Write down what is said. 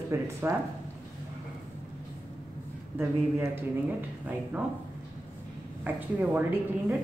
Spirit swab, the way we are cleaning it right now. Actually, we have already cleaned it.